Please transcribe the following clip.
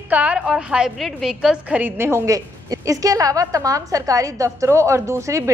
Car और hybrid vehicles खरीदने होंगे। इसके अलावा तमाम सरकारी दफ्तरों और दूसरी।